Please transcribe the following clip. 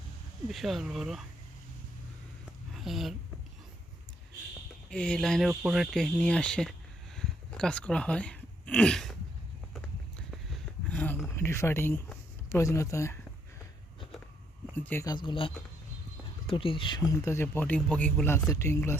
বিশাল বড়। আর এই লাইনের উপরে ট্রেন নিয়ে আসে কাজ করা হয়, রিফারিং প্রয়োজনীয়তা যে কাজগুলা, ত্রুটি সম্মত যে বডি বগিগুলো আছে, ট্রেনগুলো।